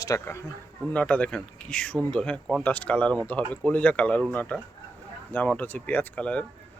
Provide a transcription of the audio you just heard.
টাকা। হ্যাঁ, উন্নাটা দেখেন কি সুন্দর, হ্যাঁ, কন্ট্রাস্ট কালারের মতো হবে, কলিজা কালার উন্নাটা। জামাটা হচ্ছে পেঁয়াজ কালারের।